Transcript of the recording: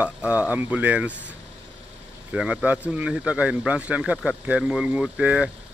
Ambulance fe a ta chun hi taka hin branch stand khat khat Thenmuol, Ngute,